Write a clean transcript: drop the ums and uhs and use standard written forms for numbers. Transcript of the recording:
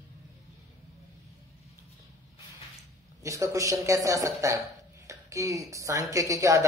इसका क्वेश्चन कैसे आ सकता है कि सांख्यिकी के आधार।